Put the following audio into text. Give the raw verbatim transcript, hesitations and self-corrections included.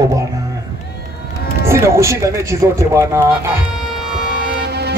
Bwana. Sina kushinda mechi zote bwana. Ah.